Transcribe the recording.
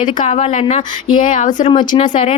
ఏది కావాలన్నా ఏ అవసరం వచ్చినా సరే.